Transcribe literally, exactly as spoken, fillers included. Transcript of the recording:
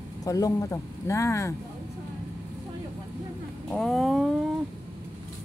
個窿嗰度，嗱，哦。